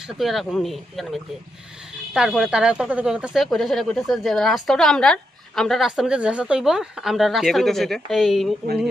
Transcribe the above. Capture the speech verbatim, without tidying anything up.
তো এরকম নেই এখানের মধ্যে। তারপরে তারা তর্ক তর্ক করতেছে, কইরা সেটা কইতেছে যে রাস্তাটা আমরা আমরা রাস্তার মধ্যে যেসা তৈব, আমরা রাস্তার মধ্যে এই।